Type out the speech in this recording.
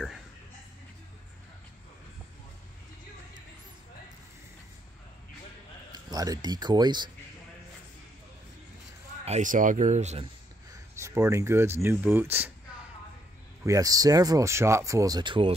A lot of decoys, ice augers, and sporting goods, new boots. We have several shopfuls of tools.